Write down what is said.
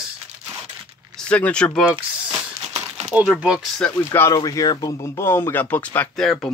Signature books, older books that we've got over here. Boom, boom, boom. We got books back there. Boom,